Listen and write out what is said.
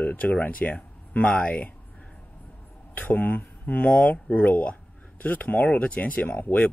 这个软件 My Tomorrow 啊，这是 Tomorrow 的简写吗？我也。